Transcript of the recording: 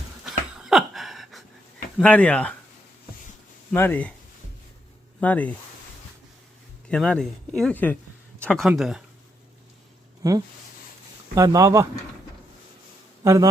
나리야. 나리. 나리. 개나리. 이렇게 착한데. 응? 나 나와봐. 나리.